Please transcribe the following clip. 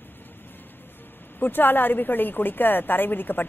குற்றால அருவிகளில் குளிக்க தடை விதிக்கப்பட்டு.